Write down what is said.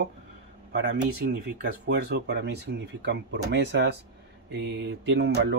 Para mí significa esfuerzo, para mí significan promesas, tiene un valor.